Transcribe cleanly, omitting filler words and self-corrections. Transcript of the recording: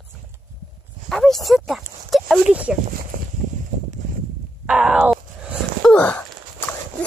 I already said that. Get out of here. Ow. Ugh.